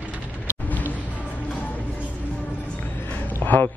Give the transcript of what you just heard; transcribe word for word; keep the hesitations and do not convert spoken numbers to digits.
I have